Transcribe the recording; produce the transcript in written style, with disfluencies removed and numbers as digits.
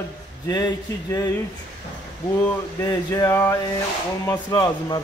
C2, C3, bu DCAE olması lazım.